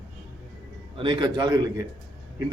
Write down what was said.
ಅನೇಕ ಜಾಗಗಳಿಗೆ.